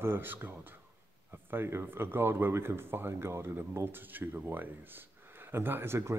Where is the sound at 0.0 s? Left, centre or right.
Right.